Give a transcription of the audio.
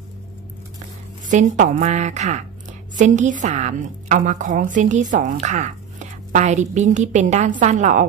เส้นต่อมาค่ะเส้นที่3เอามาคล้องเส้นที่2ค่ะ ปลายริบบิ้นที่เป็นด้านสั้นเราเอา